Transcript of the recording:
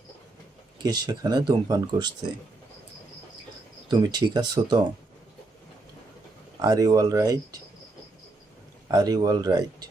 কে সেখানে ধূমপান করছে? তুমি ঠিক আছো তো? Are you all right? Are you all right?